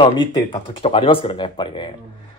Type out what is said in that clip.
見てた時とかありますけどね、やっぱりね。